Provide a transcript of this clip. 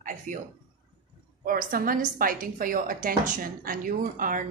I feel. Or someone is fighting for your attention and you are